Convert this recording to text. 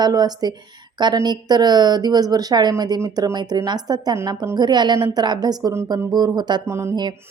चालू असते. कारण एकतर दिवसभर शाळेमध्ये मित्रमैत्रीण असतात त्यांना, पण घरी आल्यानंतर अभ्यास करून पण बोर होतात, म्हणून हे.